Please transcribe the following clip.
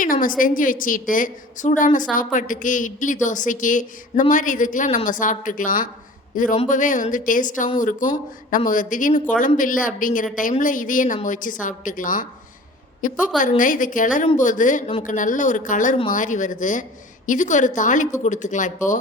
நம்ம செஞ்சு வச்சுக்கிட்டு சூடான சாப்பாட்டுக்கு, இட்லி தோசைக்கு, இந்த மாதிரி இதுக்கெலாம் நம்ம சாப்பிட்டுக்கலாம். இது ரொம்பவே வந்து டேஸ்ட்டாகவும் இருக்கும். நம்ம திடீர்னு குழம்பு இல்லை அப்படிங்கிற டைமில் இதையே நம்ம வச்சு சாப்பிட்டுக்கலாம். இப்போ பாருங்கள், இதை கிளறும் போது நமக்கு நல்ல ஒரு கலர் மாறி வருது. இதுக்கு ஒரு தாளிப்பு கொடுத்துக்கலாம். இப்போது.